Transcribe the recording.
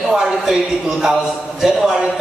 January 30, 2000, January.